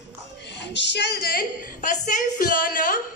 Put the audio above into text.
Sheldon, a self-learner.